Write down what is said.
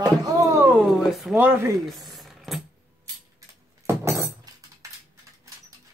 Oh, it's one apiece.